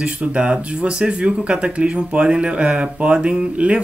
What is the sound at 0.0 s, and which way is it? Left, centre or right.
Speech, right.